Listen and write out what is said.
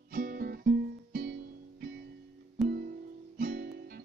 (no speech)